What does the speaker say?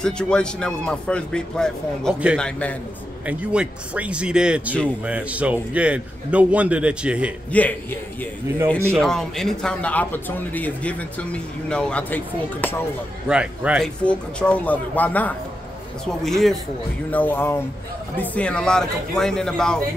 Situation, that was my first big platform was Midnight Madness. And you went crazy there too, man. So yeah, no wonder that you hit. Yeah. You know, anytime the opportunity is given to me, you know, I take full control of it. Right. Take full control of it. Why not? That's what we're here for. You know, I be seeing a lot of complaining about, you